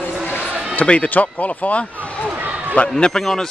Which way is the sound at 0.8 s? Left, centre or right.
Left.